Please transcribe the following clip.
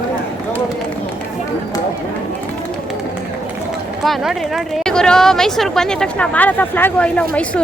ವಾ, ನೋಡ್ರಿ ನೋಡ್ರಿ ಗುರು, ಮೈಸೂರಿಗೆ ಬಂದಿದ ತಕ್ಷಣ Bharat flag I love Mysuru.